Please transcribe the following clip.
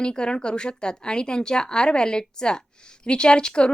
करू शकतात आणि त्यांच्या आर वॅलेटचा रिचार्ज करून.